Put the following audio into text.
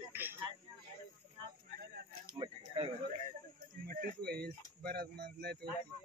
मटीच होईल बराच माजलाय तो.